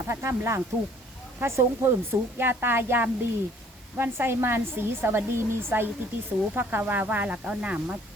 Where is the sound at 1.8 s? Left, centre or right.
Right.